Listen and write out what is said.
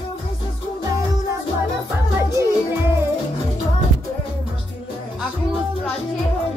Acum îți place?